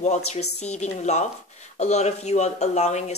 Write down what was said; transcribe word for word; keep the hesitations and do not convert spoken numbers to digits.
Towards receiving love. A lot of you are allowing